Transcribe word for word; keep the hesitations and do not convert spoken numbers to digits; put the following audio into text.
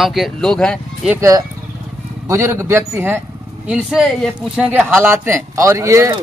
गांव के लोग हैं, एक बुजुर्ग व्यक्ति हैं, इनसे ये पूछेंगे हालातें और ये।